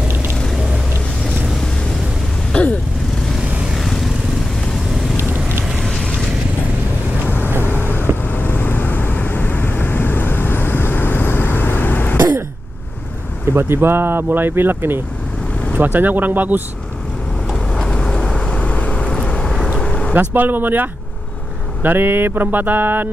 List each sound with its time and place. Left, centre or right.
2.5 s vehicle: left
3.3 s vehicle: centre
5.8 s boat: centre
7.2 s vehicle: left
13.5 s speech: right
15.7 s music: right
17.6 s vehicle: centre
20.2 s music: right